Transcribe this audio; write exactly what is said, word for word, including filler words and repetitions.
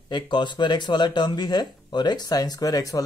एक cos square x वाला term भी है और एक sine square x वाला।